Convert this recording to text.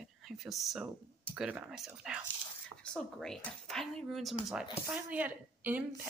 I feel so good about myself now. I feel so great. I finally ruined someone's life. I finally had an impact.